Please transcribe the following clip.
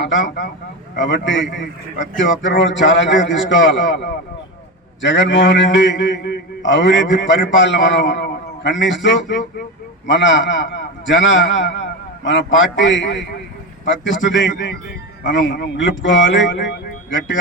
కాబట్టి ప్రతి ఒక్కరు కూడా ఛాలెంజ్గా తీసుకోవాలి. జగన్మోహన్ రెడ్డి అవినీతి పరిపాలన మనం ఖండిస్తూ మన పార్టీ ప్రతిష్టని మనం నిలుపుకోవాలి గట్టిగా.